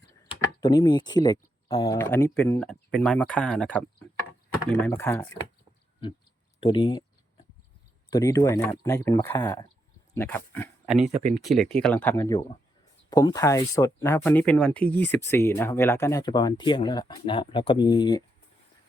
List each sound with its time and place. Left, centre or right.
0.6 s speech: centre
6.6 s speech: centre
8.1 s speech: centre